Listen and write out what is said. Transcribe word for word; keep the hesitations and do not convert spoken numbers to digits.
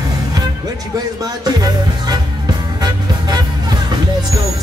When she plays my jazz, let's go.